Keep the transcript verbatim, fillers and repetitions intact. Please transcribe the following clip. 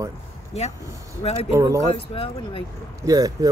Yeah, we hope it all Or alive. goes well, wouldn't we? Yeah, yeah.